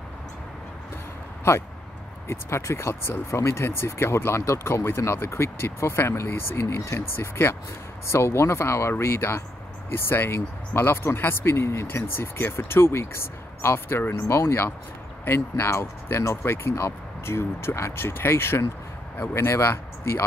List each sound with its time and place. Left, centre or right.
1.5 s speech: left
9.9 s speech: left